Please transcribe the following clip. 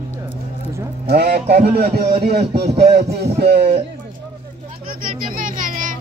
قابل یادآوری از دوستای عزیز که.